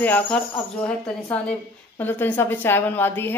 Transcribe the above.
आकर अब जो है तनिषा ने मतलब तनिषा पे चाय बनवा दी है।